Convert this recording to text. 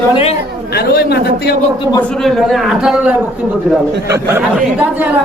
আর ওই মাথার থেকে বক্তব্য শুরু হইল, 18 লাখ বক্তব্য দিলাম। আর।